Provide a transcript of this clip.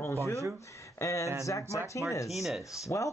Bonjour. And Zach Martinez.